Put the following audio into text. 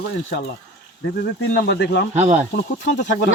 ইনশাআল্লাহ। দেখতে দেখতে 3 নাম্বার দেখলাম। হ্যাঁ ভাই। কোনো খুঁতখান তো থাকবে না।